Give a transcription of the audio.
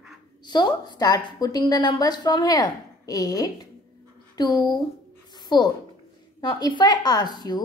So start putting the numbers from here. 8, 2, 4. Now if I ask you